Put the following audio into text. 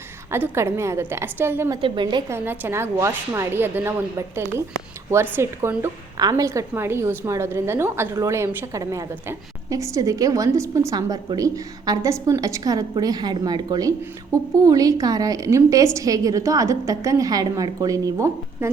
ಅದು ಕಡಿಮೆ ಆಗುತ್ತೆ. ಅಷ್ಟೇ ಅಲ್ಲದೆ ಮತ್ತು ಬೆಂಡೆಕಾಯಿನ ಚೆನ್ನಾಗಿ ವಾಶ್ ಮಾಡಿ ಅದನ್ನು ಒಂದು ಬಟ್ಟೆಯಲ್ಲಿ ಒರೆಸಿಟ್ಕೊಂಡು ಆಮೇಲೆ ಕಟ್ ಮಾಡಿ ಯೂಸ್ ಮಾಡೋದ್ರಿಂದನೂ ಅದ್ರ ಲೋಳೆ ಅಂಶ ಕಡಿಮೆ ಆಗುತ್ತೆ. ನೆಕ್ಸ್ಟ್ ಇದಕ್ಕೆ 1 ಸ್ಪೂನ್ ಸಾಂಬಾರು ಪುಡಿ, ಅರ್ಧ ಸ್ಪೂನ್ ಅಚ್ಕಾರದ ಪುಡಿ ಆ್ಯಡ್ ಮಾಡ್ಕೊಳ್ಳಿ. ಉಪ್ಪು, ಹುಳಿ, ಖಾರ ನಿಮ್ಮ ಟೇಸ್ಟ್ ಹೇಗಿರುತ್ತೋ ಅದಕ್ಕೆ ತಕ್ಕಂಗೆ ಆ್ಯಡ್ ಮಾಡ್ಕೊಳ್ಳಿ ನೀವು.